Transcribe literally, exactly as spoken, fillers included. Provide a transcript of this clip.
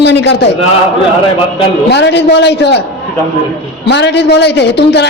करताय. मराठीत बोलायचं, मराठीत बोलायचं. हे तुमचं.